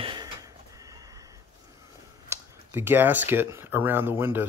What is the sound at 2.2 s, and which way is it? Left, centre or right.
Speech, centre.